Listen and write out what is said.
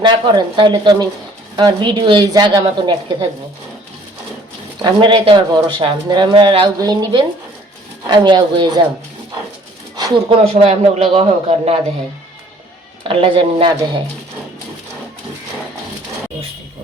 না করেন তাহলে তো আমি আমার ভিডিও এই জায়গা মতন আটকে থাকবো। আপনারাই তো আমার ভরসা, আপনারা আপনারা আউগিয়ে নিবেন, আমি আউগিয়ে যাব। সুর কোনো সময় আপনাগুলো অহংকার না দেখায়, আল্লাহ জানি না দেখায়।